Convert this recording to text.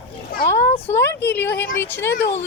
Aa, sular geliyor hem de içine dolu.